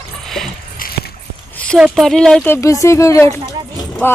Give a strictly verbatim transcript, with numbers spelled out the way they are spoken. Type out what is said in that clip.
So పనిలో అయితే బిజీగా ఉన్నారు.